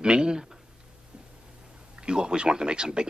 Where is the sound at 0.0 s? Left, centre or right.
Right.